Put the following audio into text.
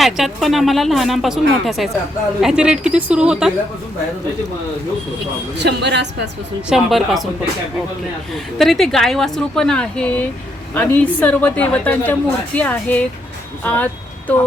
ह्याच्यात पण आम्हाला लहानांपासून मोठ्या साईज. ह्याचे रेट किती सुरू होतात? 100 आसपासपासून. 100 पासून. ओके. तर इथे गाय वासरू पण आहे आणि सर्व देवतांच्या मूर्ती आहेत. तो.